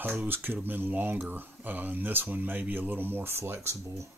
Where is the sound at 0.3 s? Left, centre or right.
Right.